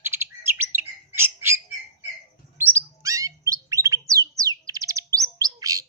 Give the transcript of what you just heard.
(no speech)